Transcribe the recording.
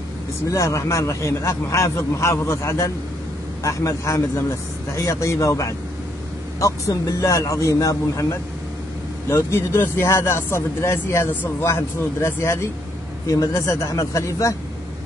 بسم الله الرحمن الرحيم. الأخ محافظ محافظة عدن أحمد حامد لملس، تحية طيبة وبعد. أقسم بالله العظيم يا أبو محمد، لو تجي تدرس في هذا الصف الدراسي، هذا الصف واحد من الصفوف الدراسي هذه في مدرسة أحمد خليفة.